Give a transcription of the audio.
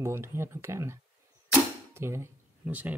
Bồn thứ nhất nó cạn này thì đấy, nó sẽ.